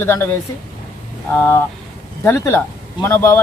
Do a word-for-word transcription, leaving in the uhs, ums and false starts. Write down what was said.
దండ వేసి ఆ, దళితుల మనోభావాలు.